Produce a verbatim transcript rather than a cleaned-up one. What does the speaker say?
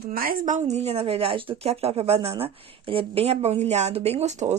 Mais baunilha, na verdade, do que a própria banana. Ele é bem abaunilhado, bem gostoso.